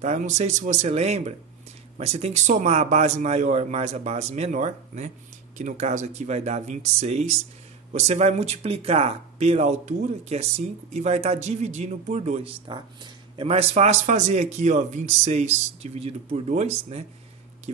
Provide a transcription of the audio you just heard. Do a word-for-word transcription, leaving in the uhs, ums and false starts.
Tá? Eu não sei se você lembra, mas você tem que somar a base maior mais a base menor, né? Que no caso aqui vai dar vinte e seis. Você vai multiplicar pela altura, que é cinco, e vai estar dividindo por dois, tá? É mais fácil fazer aqui, ó, vinte e seis dividido por dois, né? Que